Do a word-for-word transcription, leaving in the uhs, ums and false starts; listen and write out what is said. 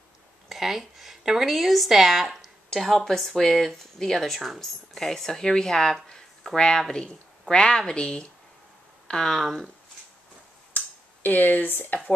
Okay, now we're going to use that to help us with the other terms. Okay, so here we have gravity. Gravity um, is a four.